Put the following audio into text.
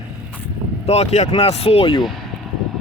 Так як на сою.